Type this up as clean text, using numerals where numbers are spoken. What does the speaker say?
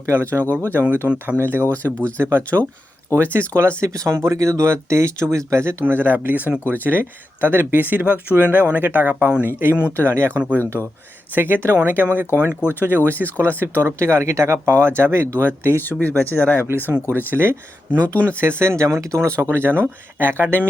আলোচনা করব। যেমন কি তোমরা থাম্বনেল দেখে অবশ্যই বুঝতে পারছো, ওএসসি স্কলারশিপ সম্পর্কিত 2023-24 ব্যাচে তোমরা যারা অ্যাপ্লিকেশন করেছিলে, তাদের বেশিরভাগ স্টুডেন্টরাই অনেকে টাকা পাওনি এই মুহূর্তে দাঁড়িয়ে এখনও পর্যন্ত। সেক্ষেত্রে অনেকে আমাকে কমেন্ট করছো যে ওএসসি স্কলারশিপ তরফ থেকে আর কি টাকা পাওয়া যাবে 2023-24 ব্যাচে যারা অ্যাপ্লিকেশন করেছিলে নতুন সেশন। যেমন কি তোমরা সকলে জানো, একাডেমিক।